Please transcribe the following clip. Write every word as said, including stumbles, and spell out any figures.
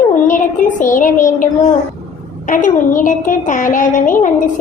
உன்னிடத்தில் சேர வேண்டுமோ அது உன்னிடத்தில் தானாகவே வந்து.